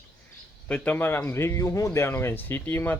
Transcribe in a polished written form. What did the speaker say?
તો તમારે આમ રિવ્યુ શું દેવાનું? કઈ સિટીમાં?